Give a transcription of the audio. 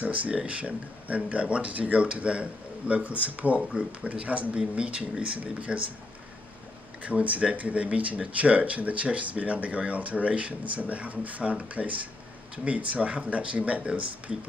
Association, and I wanted to go to the local support group, but it hasn't been meeting recently because coincidentally they meet in a church and the church has been undergoing alterations and they haven't found a place to meet, so I haven't actually met those people.